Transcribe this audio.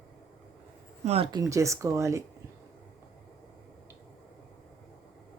Marking చేసుకోవాలి.